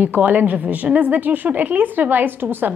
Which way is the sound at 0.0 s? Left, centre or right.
Right.